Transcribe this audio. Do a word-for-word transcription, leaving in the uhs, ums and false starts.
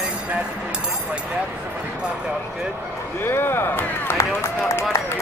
Things magically things like that. Somebody clapped out good. Yeah. I know it's not much.